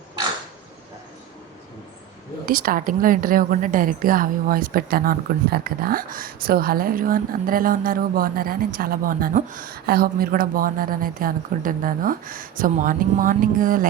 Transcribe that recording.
స్టార్టింగ్లో ఇంటర్ ఇవ్వకుండా డైరెక్ట్గా హవి వాయిస్ పెట్టాను అనుకుంటున్నారు కదా. So hello everyone, అందరూ ఎలా ఉన్నారు? బాగున్నారా? నేను చాలా బాగున్నాను. I hope మీరు కూడా బాగున్నారని అయితే అనుకుంటున్నాను. So morning morning.